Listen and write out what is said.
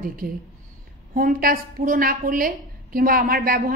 দিকে। Home task পুরো না করলে কিংবা আমার ব্যবহার।